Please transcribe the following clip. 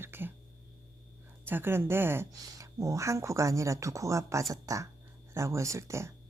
이렇게. 자, 그런데 뭐 한 코가 아니라 두 코가 빠졌다 라고 했을 때.